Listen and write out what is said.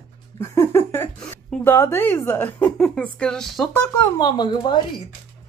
Да, Дейза? Скажи, что такое мама говорит?